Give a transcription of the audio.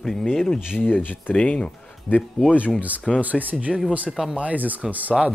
Primeiro dia de treino, depois de um descanso, esse dia que você está mais descansado,